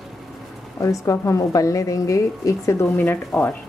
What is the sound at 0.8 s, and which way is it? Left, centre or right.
A woman's voice, left.